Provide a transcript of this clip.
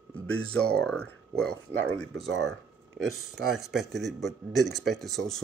Bizarre. Well, not really bizarre. I expected it, but didn't expect it so soon.